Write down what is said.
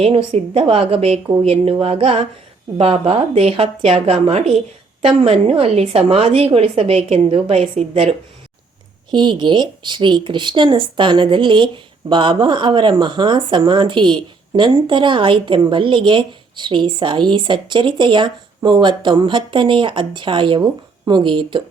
ಏನು ಸಿದ್ಧವಾಗಬೇಕು ಎನ್ನುವಾಗ ಬಾಬಾ ದೇಹತ್ಯಾಗ ಮಾಡಿ ತಮ್ಮನ್ನು ಅಲ್ಲಿ ಸಮಾಧಿಗೊಳಿಸಬೇಕೆಂದು ಬಯಸಿದ್ದರು. ಹೀಗೆ ಶ್ರೀಕೃಷ್ಣನ ಸ್ಥಾನದಲ್ಲಿ ಬಾಬಾ ಅವರ ಮಹಾಸಮಾಧಿ ನಂತರ ಆಯಿತೆಂಬಲ್ಲಿಗೆ ಶ್ರೀ ಸಾಯಿ ಸಚ್ಚರಿತೆಯ 39ನೆಯ ಅಧ್ಯಾಯವು ಮುಗಿಯಿತು.